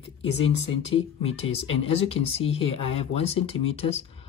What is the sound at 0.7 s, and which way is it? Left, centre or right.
Speech, centre.